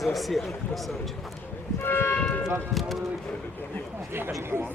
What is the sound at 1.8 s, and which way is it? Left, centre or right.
Church bell, left.